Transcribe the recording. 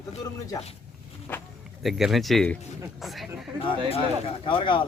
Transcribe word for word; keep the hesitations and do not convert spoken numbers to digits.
ఎంత దూరం నుంచా? దగ్గర నుంచి. కవర్ కావాలి.